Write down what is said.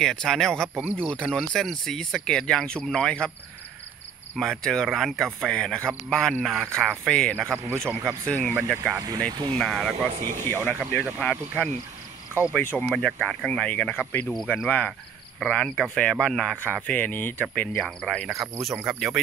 เกต Channel ครับผมอยู่ถนนเส้นศรีสะเกษยางชุมน้อยครับ มาเจอร้านกาแฟนะครับ บ้านนาคาเฟ่นะครับคุณผู้ชมครับ ซึ่งบรรยากาศอยู่ในทุ่งนาแล้วก็สีเขียวนะครับ เดี๋ยวจะพาทุกท่านเข้าไปชมบรรยากาศข้างในกันนะครับ ไปดูกันว่าร้านกาแฟบ้านนาคาเฟ่นี้จะเป็นอย่างไรนะครับคุณผู้ชมครับเดี๋ยวไป